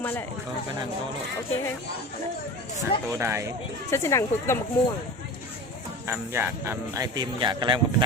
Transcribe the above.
มาแหละ เออ ไปนั่งโต๊ะโลด. โอเค. นั่งโต๊ะใด? ฉันสินั่งพุ้น ต้นบักม่วง. อันอยากอันไอติม อยากกะแลมก็ไปต